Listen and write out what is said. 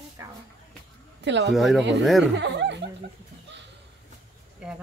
Se la va a ir a poner.